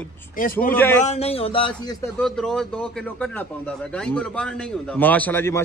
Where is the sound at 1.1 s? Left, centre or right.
Left.